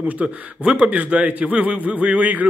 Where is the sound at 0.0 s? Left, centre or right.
Right.